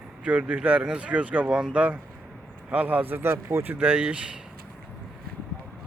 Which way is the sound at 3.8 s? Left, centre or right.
Centre.